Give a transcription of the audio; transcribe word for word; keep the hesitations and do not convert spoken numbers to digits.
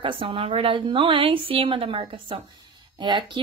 Marcação. Na verdade, não é em cima da marcação, é aqui.